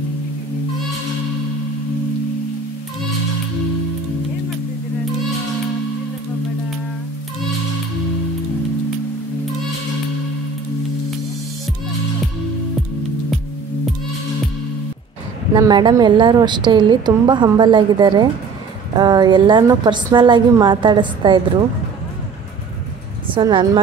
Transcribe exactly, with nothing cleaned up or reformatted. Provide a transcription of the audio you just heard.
ನಮ್ಮ ಮೇಡಮ್ ಎಲ್ಲರೂ ಅಷ್ಟೇ ಇಲ್ಲಿ ತುಂಬ ಹಂಬಲ್ ಆಗಿದ್ದಾರೆ. ಎಲ್ಲರನ್ನೂ ಪರ್ಸ್ನಲಾಗಿ ಮಾತಾಡಿಸ್ತಾ ಇದ್ರು. ಸೊ ನನ್ನ.